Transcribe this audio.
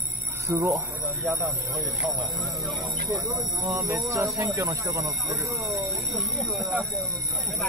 すごっ。わあ、めっちゃ選挙の人が乗ってる。